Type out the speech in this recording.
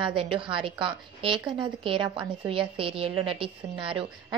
And Harika Ekanath care of Anasuya సీరియల్లో నటిస్తున్నారు.